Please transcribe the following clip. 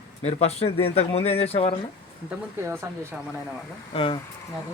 మీరు ఫస్ట్ ఇంతకు ముందు ఏం చేసేవారన్నా? ఇంతకుముందుకు వ్యవసాయం చేసాము నాయన వాళ్ళు. నాకు.